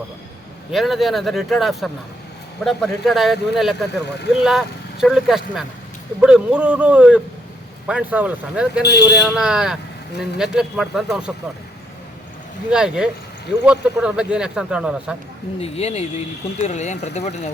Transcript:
ಎರಡನೇದು ಏನಂದರೆ, retired officer ನಾನು. ಬಿಡಪ್ಪ, ರಿಟೈರ್ಡ್ ಆಗೋದು ಇವನೇ ಲೆಕ್ಕ ಅಂತಿರ್ಬೋದು. ಇಲ್ಲ, schedule caste man ಬಿಡು. ಮೂರೂ ಪಾಯಿಂಟ್ಸ್ ಅವಲ್ಲ ಸ್ವಾಮಿ. ಅದಕ್ಕೆ ಇವ್ರು ಏನಾನ ನೆಗ್ಲೆಕ್ಟ್ ಮಾಡ್ತಾರೆ ಅಂತ ಅನ್ಸುತ್ತೆ ನೋಡಿ. ಹೀಗಾಗಿ ಇವತ್ತು ಕೊಡೋದ್ರ ಬಗ್ಗೆ ಏನು ಆ್ಯಕ್ಷನ್ ತಗೊಂಡಲ್ಲ ಸರ್. ನಿಮ್ದು ಏನು ಇದು ಇಲ್ಲಿ ಕುಂತಿರಲ್ಲ, ಏನು ಪ್ರತಿಭಟನೆ?